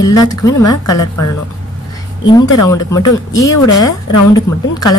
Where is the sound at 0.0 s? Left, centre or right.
Centre.